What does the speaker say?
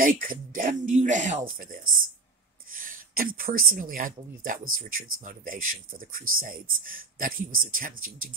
They condemned you to hell for this. And personally, I believe that was Richard's motivation for the Crusades, that he was attempting to